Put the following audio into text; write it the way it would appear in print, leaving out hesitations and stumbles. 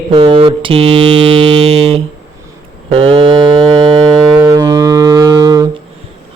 போற்றி. ஓம்.